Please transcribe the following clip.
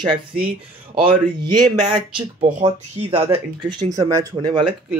FC। और ये मैच बहुत ही ज़्यादा इंटरेस्टिंग सा मैच होने वाला है, क्योंकि।